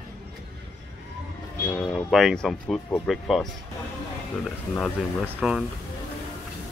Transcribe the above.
Buying some food for breakfast. So that's Nazim restaurant.